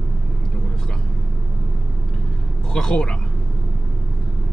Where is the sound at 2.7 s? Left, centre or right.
Centre.